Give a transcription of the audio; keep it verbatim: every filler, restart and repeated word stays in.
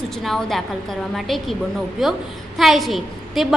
સૂચનાઓ દાખલ કરવા માટે કીબોર્ડનો ઉપયોગ થાય છે. તે.